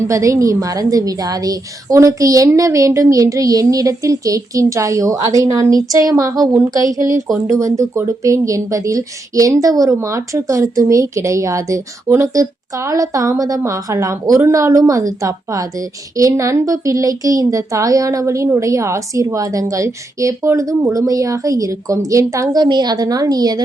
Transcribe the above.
என்பதை நீ மறந்து விடாதே. உனக்கு என்ன வேண்டும் என்று என்னிடத்தில் கேட்கின்றாயோ அதை நான் நிச்சயமாக உன் கைகளில் கொண்டு வந்து கொடுப்பேன் என்பதில் எந்த ஒரு மாற்று கருத்துமே கிடையாது. உனக்கு கால தாமதம் ஆகலாம், ஒரு நாளும் அது தப்பாது. என் அன்பு பிள்ளைக்கு இந்த தாயானவளினுடைய ஆசீர்வாதங்கள் எப்பொழுதும் முழுமையாக இருக்கும். என் தங்கமே, அதனால் நீ.